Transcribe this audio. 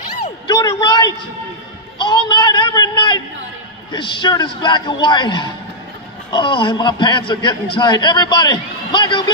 Doing it right. All night, every night. His shirt is black and white. Oh, and my pants are getting tight. Everybody, Michael.